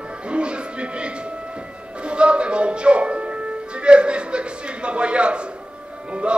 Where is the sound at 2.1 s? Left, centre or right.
Right.